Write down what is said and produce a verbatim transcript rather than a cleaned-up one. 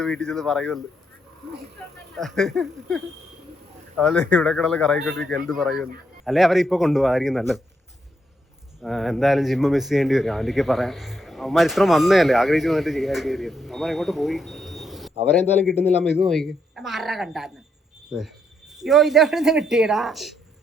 വീട്ടിൽ ചെന്ന് പറയുമെന്ന്. അതല്ലേ ഇവിടെ കിടന്ന് കറങ്ങിക്കൊണ്ടിരിക്കുക, എന്ത് പറയുമെന്ന്. അല്ലേ അവരെ ഇപ്പൊ കൊണ്ടുപോകായിരിക്കും നല്ലത്. ആ, എന്തായാലും ജിമ്മ് മിസ് ചെയ്യേണ്ടി വരും. ആന്റിക്ക് പറയാം. അവന്മാർ ഇത്ര വന്നേല്ലേ, ആഗ്രഹിച്ച് വന്നിട്ട് ചെയ്യാതിരിക്കും. അവന്മാർ എങ്ങോട്ട് പോയി? അവരെന്തായാലും കിട്ടുന്നില്ല. അമ്മ ഇത് നോക്കി. മറ കണ്ടാന്ന്. ഏ. അയ്യോ, ഇതെവിടുന്ന് കിട്ടിയടാ?